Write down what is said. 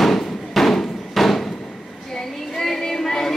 जनगण मन।